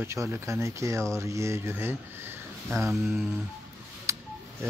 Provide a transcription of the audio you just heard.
छोले खाने के और ये जो है।